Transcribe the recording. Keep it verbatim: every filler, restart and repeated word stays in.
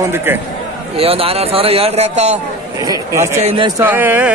ಒಂದಕ್ಕೆ? ಏ ಒಂದ್ ಆರಾರು ಸಾವಿರ ಹೇಳ್ರಿ ಅಕ್ಕ, ಅಷ್ಟೇ, ಇನ್ನೆಷ್ಟು?